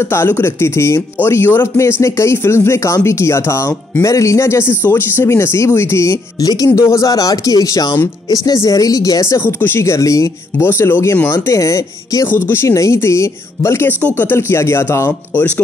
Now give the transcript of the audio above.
ताल्लुक रखती थी और यूरोप में इसने कई फिल्म में काम भी किया था। मैरिलिना जैसी सोच इसे भी नसीब हुई थी, लेकिन 2008 की एक शाम इसने जहरीली गैस से खुदकुशी कर ली। बहुत से लोग ये मानते हैं कि ये खुदकुशी नहीं थी बल्कि इसको कत्ल किया गया था और इसको।